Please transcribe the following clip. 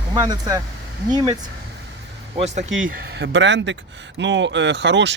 У мене це німець. Ось такий брендик. Ну, хороший.